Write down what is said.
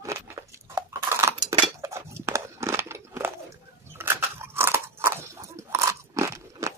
(no speech)